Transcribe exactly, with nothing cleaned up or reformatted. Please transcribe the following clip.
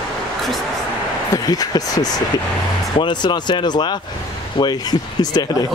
Christmassy. Very Christmassy. Want to sit on Santa's lap? Wait, he's standing.